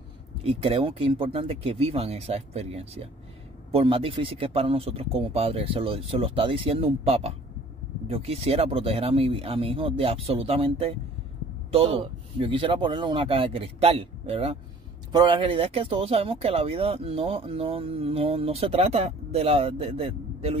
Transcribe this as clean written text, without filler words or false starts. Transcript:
Y creo que es importante que vivan esa experiencia. Por más difícil que es para nosotros como padres, se lo está diciendo un papa. Yo quisiera proteger a mi hijo de absolutamente todo. Yo quisiera ponerlo en una caja de cristal, ¿verdad? Pero la realidad es que todos sabemos que la vida no se trata de lo